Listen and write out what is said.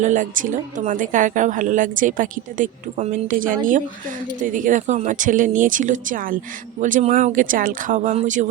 লাগছিল। তোমাদের কার কার ভালো লাগছে এই পাখিটা একটু কমেন্টে জানিও। তো এদিকে দেখো আমার ছেলে নিয়েছিল চাল, বলছে মা ওকে চাল খাওয়াবো। আমি বলছি।